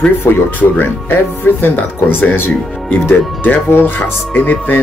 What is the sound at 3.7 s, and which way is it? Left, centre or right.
Speech, left.